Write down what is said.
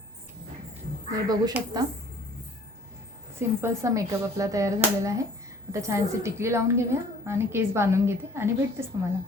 तर बघू शकता, सिम्पलसा मेकअप आपला तयार झालेला आहे. आता छानशी टिकली लावून घेऊया आणि केस बांधून घेते आणि भेटतेच तुम्हाला.